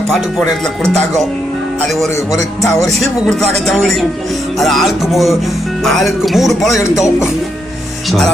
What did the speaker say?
பாட்டு போன இடத்துல கொடுத்தாங்க. அது ஒரு ஒரு ஒரு சீப்பு கொடுத்தாங்க ஜவுளி. அது ஆளுக்கு 3 பழம் எடுத்தோம். அது.